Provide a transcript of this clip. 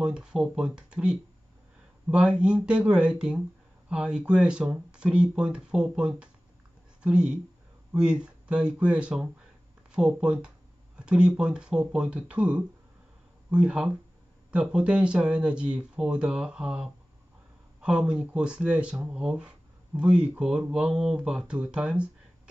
3.4.3. By integrating equation 3.4.3 with the equation 3.4.2, we have the potential energy for the harmonic oscillation of V equal 1 over 2 times.